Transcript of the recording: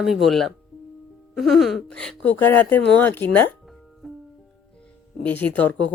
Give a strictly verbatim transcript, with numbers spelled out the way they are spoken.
আমি বললাম, হুম, খোকার হাতের মোয়া কি না? বেশি তর্ক।